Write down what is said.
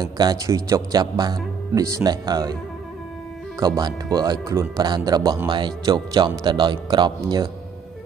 នឹងការឈឺចុកចាប់បានដូច្នេះហើយ ក៏បានធ្វើឲ្យខ្លួនប្រាណរបស់ម៉ែជោកជាំទៅដោយក្របញើស។